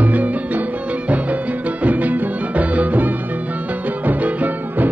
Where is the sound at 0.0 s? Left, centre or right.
Right.